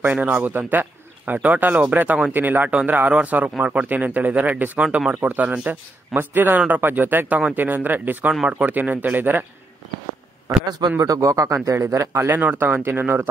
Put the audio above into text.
ಏನೇನೋ ಆಗುತ್ತಂತೆ. ಟೋಟಲ್ ಒಬ್ಬರೇ ತಗೊಂತೀನಿ ಲಾಟು ಅಂದರೆ 6,500 ಮಾಡ್ಕೊಡ್ತೀನಿ ಅಂತ ಹೇಳಿದ್ದಾರೆ. ಡಿಸ್ಕೌಂಟು ಮಾಡ್ಕೊಡ್ತಾರಂತೆ. ಮಸ್ತಿದೆ ನೋಡ್ರಪ್ಪ, ಜೊತೆಗೆ ತಗೊಂತೀನಿ ಅಂದರೆ ಡಿಸ್ಕೌಂಟ್ ಮಾಡ್ಕೊಡ್ತೀನಿ ಅಂತ ಹೇಳಿದ್ದಾರೆ. ಅಡ್ರೆಸ್ ಬಂದ್ಬಿಟ್ಟು ಗೋಕಾಕ್ ಅಂತ ಹೇಳಿದ್ದಾರೆ. ಅಲ್ಲೇ ನೋಡಿ ತಗೊಂತೀನಿ ಅನ್ನೋರು.